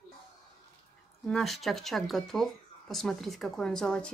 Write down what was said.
Наш чак-чак готов. Посмотрите, какой он золотистый.